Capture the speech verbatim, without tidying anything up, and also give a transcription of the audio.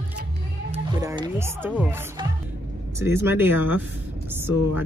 With our new stove. Today's my day off, so I